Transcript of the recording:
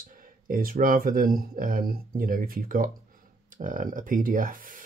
is rather than, you know, if you've got a PDF